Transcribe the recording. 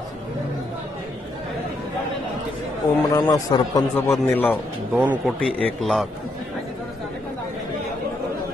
उमराणा सरपंचपद निलाव, 2 कोटी 1 लाख.